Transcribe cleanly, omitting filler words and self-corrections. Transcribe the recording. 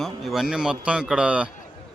ఇవన్నీ మొత్తం ఇక్కడ.